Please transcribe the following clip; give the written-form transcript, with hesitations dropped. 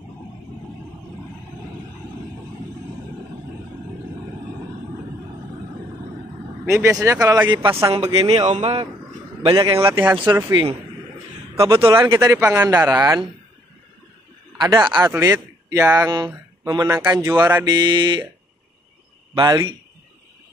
Ini biasanya kalau lagi pasang begini ombak banyak yang latihan surfing. Kebetulan kita di Pangandaran ada atlet yang memenangkan juara di Bali.